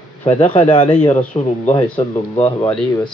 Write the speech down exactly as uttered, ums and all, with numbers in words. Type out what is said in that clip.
Fedehale aleyye Resulullah sallallahu aleyhi ve.